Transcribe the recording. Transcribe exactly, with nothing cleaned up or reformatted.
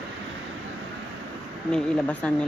May ilabasan nila.